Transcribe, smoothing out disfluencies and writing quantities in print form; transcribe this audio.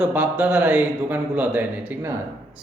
বাপদাদারা এই দোকানগুলো দেয়নি, ঠিক না?